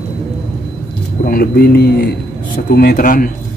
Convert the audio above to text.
Kurang lebih ini 1 meteran.